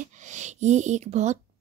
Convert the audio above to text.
ये एक बहुत।